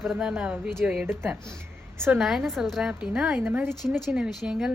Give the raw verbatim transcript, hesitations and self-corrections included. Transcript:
அப்புறம் தான் நான் வீடியோ எடுத்தேன். ஸோ நான் என்ன சொல்கிறேன் அப்படின்னா, இந்த மாதிரி சின்ன சின்ன விஷயங்கள்.